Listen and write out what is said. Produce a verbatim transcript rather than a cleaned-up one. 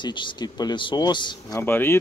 Классический пылесос, габарит.